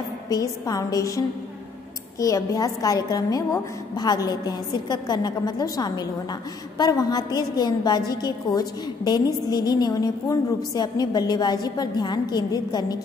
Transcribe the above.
Pace foundation के अभ्यास कार्यक्रम में वो भाग लेते हैं। शिरकत करना का मतलब शामिल होना। पर वहाँ तेज गेंदबाजी के कोच डेनिस लिली ने उन्हें पूर्ण रूप से अपनी बल्लेबाजी पर ध्यान केंद्रित करने की।